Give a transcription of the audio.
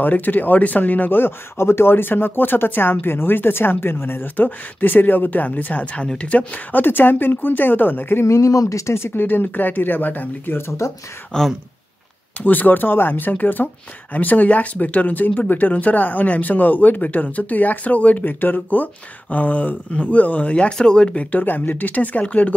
हरेकचोटि audition लिन गयो, अब त्यो अडिसनमा को छ त champion, who is the champion भने जस्तो त्यसरी अब त्यो हामीले छान्यो, ठिक छ। अब त्यो च्याम्पियन कुन चाहिँ हो त भन्दाखेरि मिनिमम डिस्टेन्स युक्लिडियन क्राइटेरियाबाट हामीले के गर्छौँ त उस गर्छौँ। अब हामीसँग के गर्छौँ, हामीसँग याक्स भेक्टर हुन्छ, इनपुट भेक्टर हुन्छ र अनि हामीसँग वेट भेक्टर हुन्छ। त्यो याक्स र वेट भेक्टरको हामीले डिस्टेन्स क्यालकुलेट।